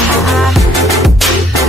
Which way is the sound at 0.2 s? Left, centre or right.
Centre.